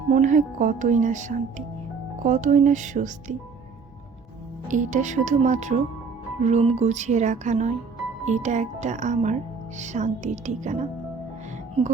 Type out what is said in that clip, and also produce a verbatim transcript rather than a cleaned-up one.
মনে হয় কতই না শান্তি, কতই না স্বস্তি। এটা শুধুমাত্র রুম গুছিয়ে রাখা নয়, এটা একটা আমার শান্তির ঠিকানা।